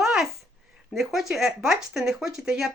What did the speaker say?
Не хоче, бачите, не хочете, я.